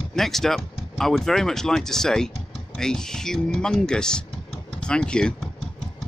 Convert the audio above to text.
Next up, I would very much like to say a humongous thank you.